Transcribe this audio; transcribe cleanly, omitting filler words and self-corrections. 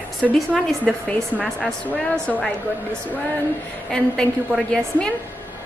So this one is the face mask as well. So I got this one, and thank you for Jasmine.